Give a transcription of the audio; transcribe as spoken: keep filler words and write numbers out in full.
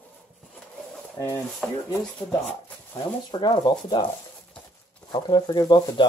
And here is the dock. I almost forgot about the dock. How could I forget about the dock?